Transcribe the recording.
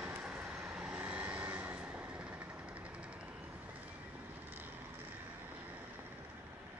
(no speech)